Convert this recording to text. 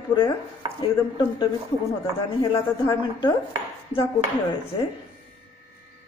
पुऱ्या एकदम टमटमीत फुगून होतात आणि ह्याला आता 10 मिनिटं झाकून ठेवायचे.